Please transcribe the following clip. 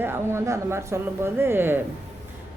அவங்க வந்து அந்த மாதிரி சொல்லும்போது.